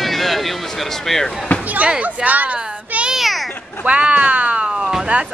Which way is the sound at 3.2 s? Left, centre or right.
Centre.